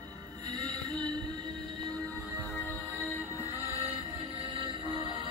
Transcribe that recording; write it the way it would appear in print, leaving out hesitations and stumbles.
(no speech)